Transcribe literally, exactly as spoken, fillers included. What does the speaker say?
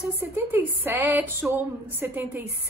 setenta e sete ou setenta e